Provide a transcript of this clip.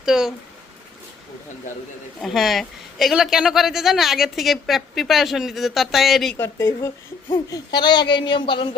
তো হ্যাঁ, এগুলো কেন করে জানো? আগে থেকে প্রিপারেশন নিতে, তার তৈরি করতে হইব। হেরাই আগে এই নিয়ম পালন।